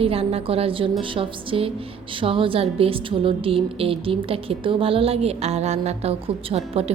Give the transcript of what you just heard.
রান্না করার জন্য সবচেয়ে সহজ আর বেস্ট হলো ডিম। এই ডিমটা খেতেও ভালো লাগে আর রান্নাটাও খুব ঝটপটে।